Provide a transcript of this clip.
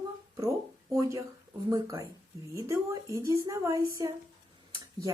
Про одяг. Вмикай відео і дізнавайся.